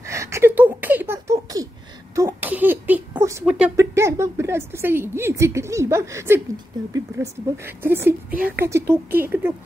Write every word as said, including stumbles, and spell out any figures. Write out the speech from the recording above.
Ada tokek bang, tokek. Tokek, tikus, bedal-bedal bang beras tu saya. Ini saya geli bang. Saya geli dah ambil beras tu bang. Jadi saya biarkan je tokek tu.